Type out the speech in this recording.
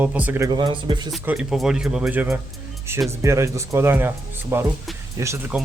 Posegregowałem sobie wszystko i powoli chyba będziemy się zbierać do składania Subaru. Jeszcze tylko